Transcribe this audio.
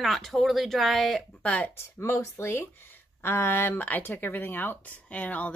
Not totally dry, but mostly. I took everything out and all.